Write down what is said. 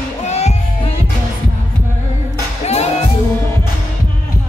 He was my first.